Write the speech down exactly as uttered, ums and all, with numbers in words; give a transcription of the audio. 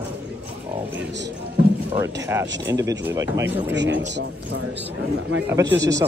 All these are attached individually like micro machines. Cars. I bet you this is something.